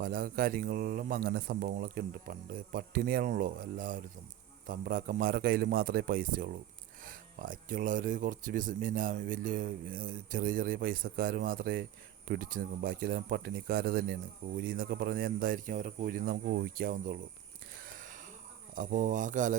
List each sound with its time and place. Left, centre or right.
0.0 s speech: right
18.7 s speech: right